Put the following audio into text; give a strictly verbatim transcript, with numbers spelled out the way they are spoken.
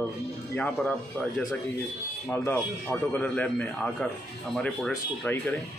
यहाँ पर आप जैसा कि मालदा auto colour lab में आकर हमारे प्रोडक्ट्स को ट्राई करें।